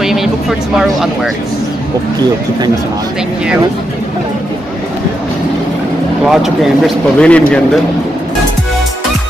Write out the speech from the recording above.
You may book for tomorrow onwards. Okay, thank you so much. Thank you. तो आ चुके हैं Emirates pavilion के अंदर।